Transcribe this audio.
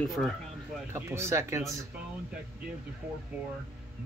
For a couple seconds. On your phone, text GIVE to 44.